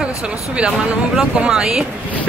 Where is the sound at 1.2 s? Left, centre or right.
Centre.